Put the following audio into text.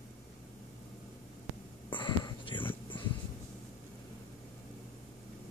Damn it.